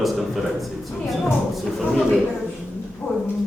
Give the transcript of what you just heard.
Прес-конференції Ні, ну, цю фамілію. Ой,